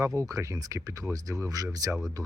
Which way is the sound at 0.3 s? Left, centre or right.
Right.